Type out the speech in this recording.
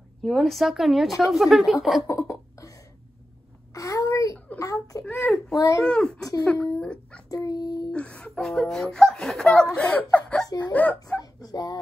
You want to suck on your toe for me? No. How are you? How can 1, 2, 3, 4, 5, 6, 7.